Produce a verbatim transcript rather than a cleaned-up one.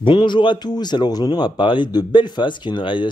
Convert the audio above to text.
Bonjour à tous, alors aujourd'hui on va parler de Belfast, qui est une réalisation